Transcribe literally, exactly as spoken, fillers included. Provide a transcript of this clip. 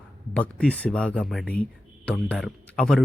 பக்தி சிகாமணி தொண்டர். அவர்.